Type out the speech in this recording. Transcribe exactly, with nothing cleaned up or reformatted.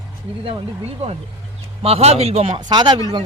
இதுதான் வந்து வில்வம். அது மகா வில்வமா, சாதா வில்வம்.